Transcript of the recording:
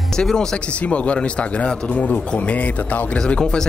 Você virou um sexy symbol agora no Instagram, todo mundo comenta e tal. Queria saber como foi essa